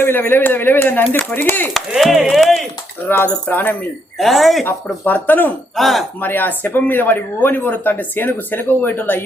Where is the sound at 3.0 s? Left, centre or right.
Left.